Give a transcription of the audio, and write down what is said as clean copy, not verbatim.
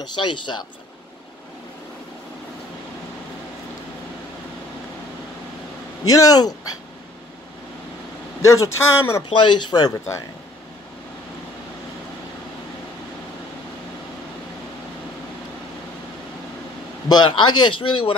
To say something. You know, there's a time and a place for everything. But I guess really what